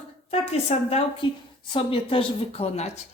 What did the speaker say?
Takie sandałki sobie też wykonać.